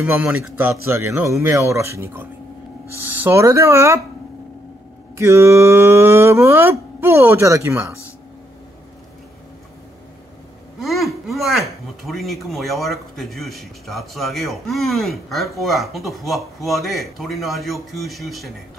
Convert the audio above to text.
もも肉と厚揚げの梅おろし煮込み。それでは、キュームポーいただきます。うん、うまい。もう鶏肉も柔らかくてジューシー。そして厚揚げよ。うん、最高や。ほんとふわっふわで鶏の味を吸収してね。